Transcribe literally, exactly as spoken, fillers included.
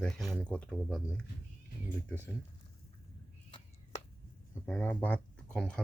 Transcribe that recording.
দেখেন আমি কতটুকু ভাত নিই, দেখতেছেন। আপনারা ভাত কম খাবেন।